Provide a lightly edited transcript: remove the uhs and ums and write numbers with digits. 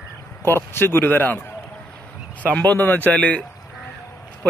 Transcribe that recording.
കുറച്ച് ഗുരുതരാണ്. സംഭവം എന്താണെന്ന് വെച്ചാൽ, ഇപ്പോൾ